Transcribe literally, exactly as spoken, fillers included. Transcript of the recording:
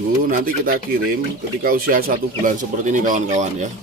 Nanti kita kirim ketika usia satu bulan seperti ini kawan-kawan ya.